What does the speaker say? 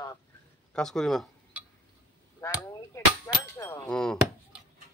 কাজ করি মা। হুম।